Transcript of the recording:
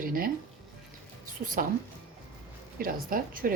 Üzerine susam, biraz da çörek.